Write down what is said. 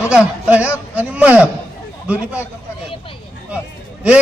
बघा, तळ्यात आणि मळ्यात दोन्ही पाय टाकायचं. हा. एक.